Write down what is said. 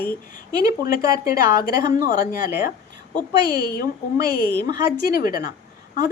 ഇനി പുള്ളിക്കാരത്തിയുടെ ആഗ്രഹം എന്ന് പറഞ്ഞാൽ ഉപ്പയെയും ഉമ്മയെയും ഹജ്ജിന് വിടണം.